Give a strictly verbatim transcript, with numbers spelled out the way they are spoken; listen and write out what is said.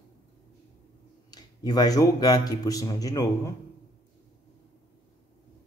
E vai jogar aqui por cima de novo.